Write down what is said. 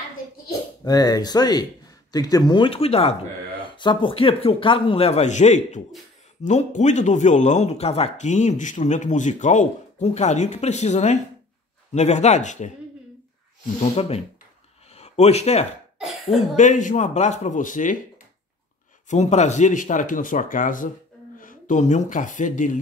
Aqui. É, isso aí. Tem que ter muito cuidado. É. Sabe por quê? Porque o cara não leva jeito, não cuida do violão, do cavaquinho, de instrumento musical com o carinho que precisa, né? Não é verdade, Esther? Uhum. Então tá bem. Ô, Esther, um beijo e um abraço pra você. Foi um prazer estar aqui na sua casa. Tomei um café delicioso.